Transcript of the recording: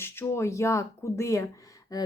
Що, як, куди.